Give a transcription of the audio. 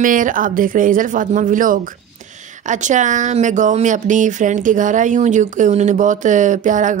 मेर आप देख रहे हैं इज़ल फातिमा व्लॉग। अच्छा, मैं गांव में अपनी फ्रेंड के घर आई हूँ, जो कि उन्होंने बहुत प्यारा।